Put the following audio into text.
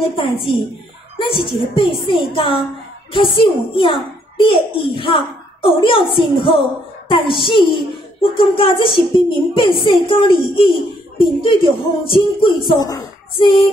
的代志，咱是一个百姓家，确实有影，你的医学学了真好，但是我感觉这是平民百姓家利益，面对著皇亲贵族，这。